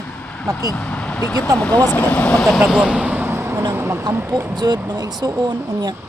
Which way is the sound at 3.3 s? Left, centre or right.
Right.